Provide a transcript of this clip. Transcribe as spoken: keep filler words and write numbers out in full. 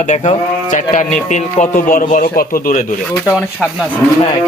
দেখাও চারটা নিপিল কত বড় বড়, কত দূরে দূরে। গরুটা অনেক সাধনা আছে। হ্যাঁ।